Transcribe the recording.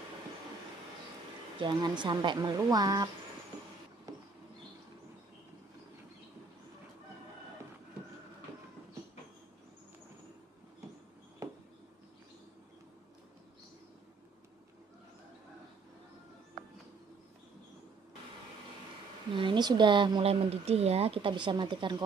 Jangan sampai meluap. Nah, ini sudah mulai mendidih ya. Kita bisa matikan.